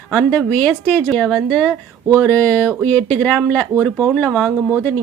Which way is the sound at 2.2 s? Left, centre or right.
Left.